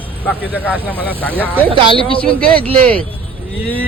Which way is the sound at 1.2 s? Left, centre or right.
Centre.